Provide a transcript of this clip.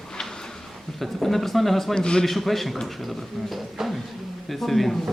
Ну, це не персональне голосування, це Заліщук Лещенко, якщо я добре пам'ятаю. Правильно? Це він.